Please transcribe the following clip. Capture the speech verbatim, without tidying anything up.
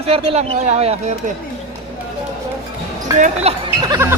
Swerte lang, kuya, kuya, swerte. Swerte lang.